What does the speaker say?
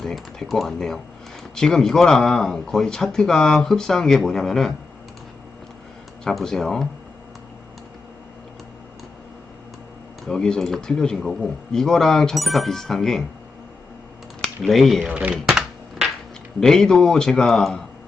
될 것 같네요. 지금 이거랑 거의 차트가 흡사한 게 뭐냐면은, 자 보세요. 여기서 이제 틀려진 거고, 이거랑 차트가 비슷한 게 레이예요. 레이도 제가